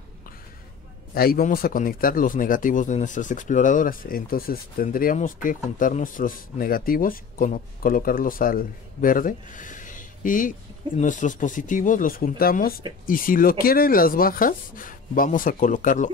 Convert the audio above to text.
Ahí vamos a conectar los negativos de nuestras exploradoras. Entonces tendríamos que juntar nuestros negativos, colocarlos al verde, y nuestros positivos los juntamos, y si lo quieren las bajas, vamos a colocarlo.